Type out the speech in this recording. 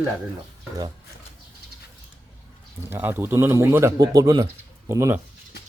เหรอ เอาถูตรงนู้นน่ะมุมนู้นน่ะปุ๊บปุ๊บนู้นน่ะมุมนู้นน่ะ